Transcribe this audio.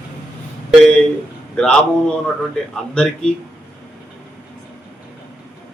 గ్రామంలో ఉన్నటువంటి అందరికీ.